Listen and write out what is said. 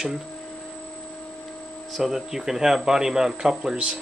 So that you can have body mount couplers.